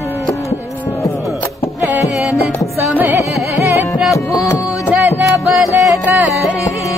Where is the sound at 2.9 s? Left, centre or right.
Right.